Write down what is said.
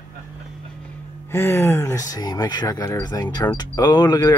Yeah, let's see, make sure I got everything turned. Oh, look at there.